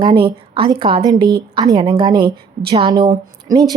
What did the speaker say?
అది కాదండి అని అనగానే, జాను నేను.